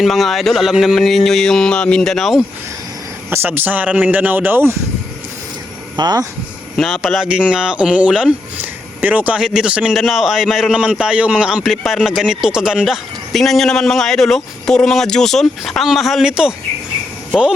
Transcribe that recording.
Mga idol, alam naman ninyo yung Mindanao, Sub-Saharan Mindanao daw. Ha? Na palaging umuulan. Pero kahit dito sa Mindanao ay mayroon naman tayong mga amplifier na ganito kaganda. Tingnan nyo naman mga idol, oh, puro mga Joson. Ang mahal nito. Oh,